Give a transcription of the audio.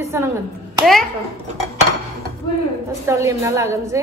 जानांगोन। फार्स्टआव लेमना लागोनसै।